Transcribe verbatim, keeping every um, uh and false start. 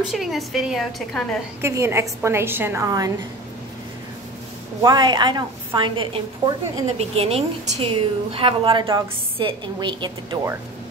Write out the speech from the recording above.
I'm shooting this video to kind of give you an explanation on why I don't find it important in the beginning to have a lot of dogs sit and wait at the door.